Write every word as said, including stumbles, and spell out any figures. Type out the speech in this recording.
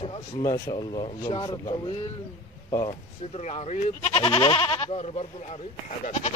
ما شاء الله، اللهم الشعر صل على النبي. الطويل، آه الصدر العريض، أيوه، الظهر برضو العريض. حاجة كده.